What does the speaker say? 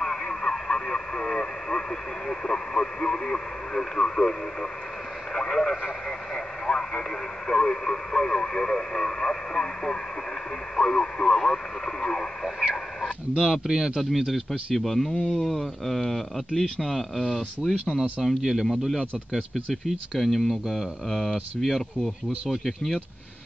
Порядка 20 метров от земли между зданиями. Ульяна 7, Иван Галина Николай Дробь Павел, я радио Знак Дмитрий Павел Киловатт на приеме. Да, принято, Дмитрий, спасибо. Ну, отлично слышно на самом деле. Модуляция такая специфическая, немного сверху высоких нет.